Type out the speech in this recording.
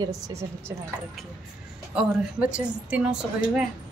रस्सी से नीचे बांध रखी है। और बच्चे तीनों सोए हुए हैं।